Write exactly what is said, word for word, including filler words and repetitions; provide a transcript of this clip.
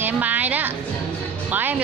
Em bay đó. Bỏ em.